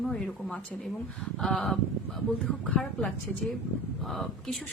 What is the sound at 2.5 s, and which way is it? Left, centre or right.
Speech, centre.